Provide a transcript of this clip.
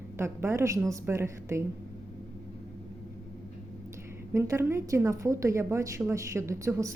Так бережно зберегти. В інтернеті на фото я бачила, що до цього